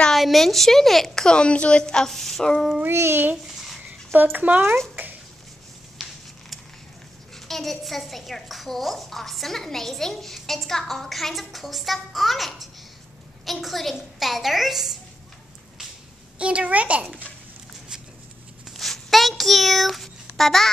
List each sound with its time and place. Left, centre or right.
0.1 s a woman's voice: centre
1.2 s a woman's voice: centre
2.0 s a woman's voice: centre
2.9 s a child's voice: right
3.4 s a sound: centre
4.1 s speech: right
4.6 s a child's voice: right
6.0 s a sound: centre
7.3 s a woman's voice: centre
16.3 s a woman's voice: right
18.7 s a sound: centre